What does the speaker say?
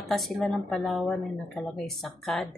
Sila ng Palawan ay nakalagay sakad.